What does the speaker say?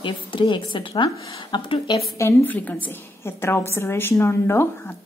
F3 etcetera up to Fn frequency. എത്ര observation ഉണ്ടോ?